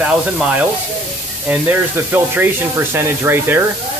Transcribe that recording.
1,000 miles. And there's the filtration percentage right there.